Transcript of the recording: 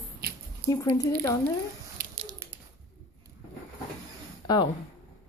You printed it on there? Oh.